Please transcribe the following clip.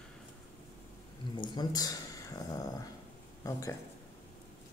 Movement. Okay.